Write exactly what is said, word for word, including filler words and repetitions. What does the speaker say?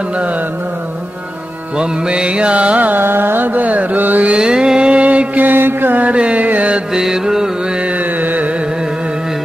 ಒಮ್ಮೆಯಾದರೂ ಏಕೆ ಕರೆಯದಿರುವೆ?